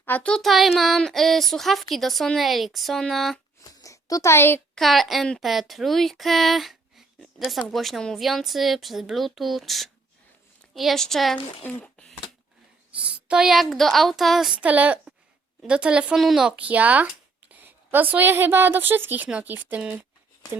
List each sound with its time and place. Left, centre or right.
0.2 s a child's voice: centre
0.4 s a woman's voice: centre
3.6 s a sound: left
4.8 s a woman's voice: centre
11.7 s a sound: left
13.0 s a woman's voice: centre
14.5 s speech: right
16.1 s a woman's voice: centre
16.5 s a woman's voice: right